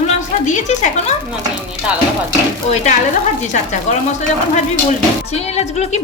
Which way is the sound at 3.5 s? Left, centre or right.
Left.